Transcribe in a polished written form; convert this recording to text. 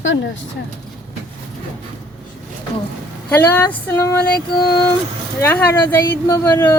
Hello, আসসালামু আলাইকুম। রাহা রোজা ঈদ মোবারক।